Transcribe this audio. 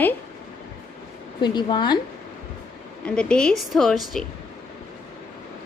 21 and the day is Thursday.